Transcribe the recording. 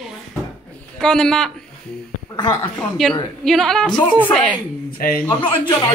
Go on then, Matt. I can't do it. You're not allowed to forfeit. Trained. I'm not a Jedi.